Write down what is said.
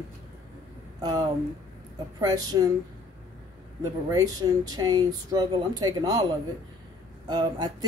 Oppression, liberation, change, struggle. I'm taking all of it. I